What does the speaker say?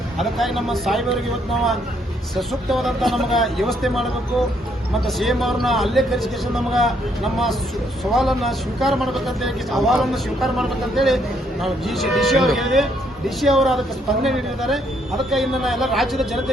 ಅದಕ್ಕಾಗಿ ನಮ್ಮ ಸಾಹೇಬರಿಗೆ ಇವತ್ತು ನಾವು ಸೂಕ್ತವಾದಂಥ ನಮಗೆ ವ್ಯವಸ್ಥೆ ಮಾಡಬೇಕು ಮತ್ತು ಸಿಎಂ ಅವ್ರನ್ನ ಅಲ್ಲೇ ಕರೆಸಿಕೇಶನ್ ನಮಗೆ ನಮ್ಮ ಸವಾಲನ್ನು ಸ್ವೀಕಾರ ಮಾಡ್ಬೇಕಂತ ಹೇಳಿ, ಅಹವಾಲನ್ನು ಸ್ವೀಕಾರ ಮಾಡ್ಬೇಕಂತೇಳಿ ನಾವು DC ಅವ್ರಿಗೆ ಹೇಳಿದೆ. DC ಅವರು ಅದಕ್ಕೆ ಸ್ಪಂದನೆ ನೀಡಿದ್ದಾರೆ. ಅದಕ್ಕಾಗಿ ನನ್ನ ಎಲ್ಲ ರಾಜ್ಯದ ಜನತೆ.